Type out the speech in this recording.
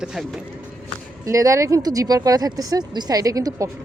থাকবে। লেদারে কিন্তু জিপার করা থাকতেছে, দুই সাইডে কিন্তু।